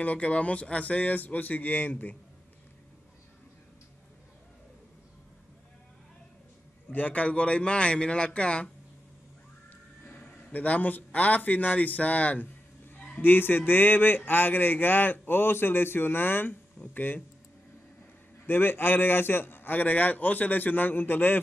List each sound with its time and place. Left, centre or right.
0.0 s speech: left
6.9 s a man's voice: left
10.2 s a man's voice: left
18.5 s speech: left